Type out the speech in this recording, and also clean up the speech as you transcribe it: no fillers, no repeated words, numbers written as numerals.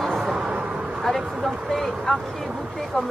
Avec ses entrées arquées voûtées comme